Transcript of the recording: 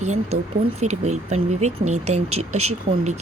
पर्यंत कोण फिरवेल? पण विवेकने त्यांची अशी कोंडी.